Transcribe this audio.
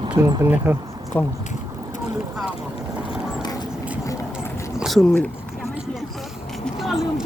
ซูมเป็นนะครับกล้อง ซูมไม่